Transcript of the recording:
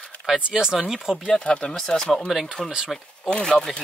Falls ihr es noch nie probiert habt, dann müsst ihr das mal unbedingt tun. Es schmeckt unglaublich lecker.